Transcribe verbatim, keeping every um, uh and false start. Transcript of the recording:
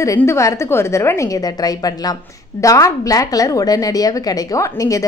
ரெண்டு வாரத்துக்கு ஒரு தடவை நீங்கள் இதை ட்ரை பண்ணலாம். Dark black colour உடனடியாகவே கிடைக்கும். நீங்கள் இதை